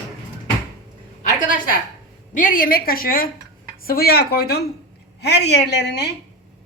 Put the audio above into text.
Arkadaşlar, bir yemek kaşığı sıvı yağ koydum. Her yerlerini.